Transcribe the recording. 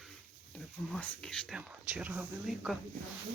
Треба маски ждемо. Черга велика.